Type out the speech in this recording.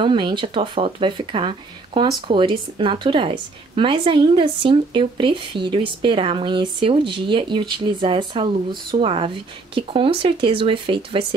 Realmente a tua foto vai ficar com as cores naturais. Mas ainda assim eu prefiro esperar amanhecer o dia e utilizar essa luz suave, que com certeza o efeito vai ser